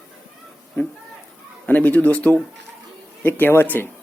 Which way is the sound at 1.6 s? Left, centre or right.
Centre.